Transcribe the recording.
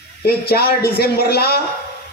की 4 डिसेंबरला.